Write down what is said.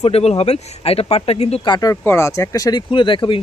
Comfortable হবেন। আর এটা পাটটা কিন্তু কাটার করা আছে। একটা শাড়ি খুলে দেখাবো।